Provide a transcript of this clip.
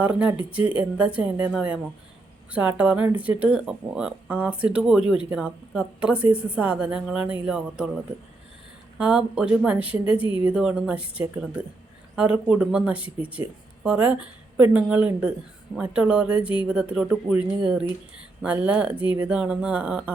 അടിച്ച് എന്താ ചെയ്യേണ്ടതെന്ന് അറിയാമോ? ചാട്ടവാറിനടിച്ചിട്ട് ആസിഡ് കോരി ഒഴിക്കണം. അത്ര സൈസ് സാധനങ്ങളാണ് ഈ ലോകത്തുള്ളത്. ആ ഒരു മനുഷ്യന്റെ ജീവിതമാണ് നശിച്ചേക്കണത്. അവരുടെ കുടുംബം നശിപ്പിച്ച്. കുറേ പെണ്ണുങ്ങളുണ്ട് മറ്റുള്ളവരുടെ ജീവിതത്തിലോട്ട് കുഴിഞ്ഞു കയറി നല്ല ജീവിതമാണെന്ന്.